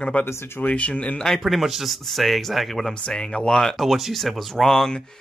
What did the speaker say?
About the situation, and I pretty much just say exactly what I'm saying. A lot of what she said was wrong.